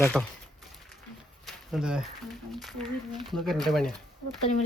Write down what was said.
കേട്ടോ. അതെ, ഇതൊക്കെ എന്റെ പണിയാ.